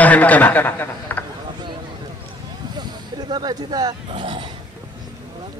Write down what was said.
ᱛᱟᱦᱮᱱ ᱠᱟᱱᱟ।